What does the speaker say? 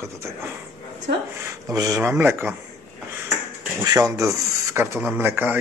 Do tego. Co? Dobrze, że mam mleko. Usiądę z kartonem mleka.